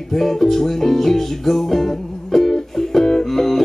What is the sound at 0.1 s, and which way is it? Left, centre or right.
Music, centre.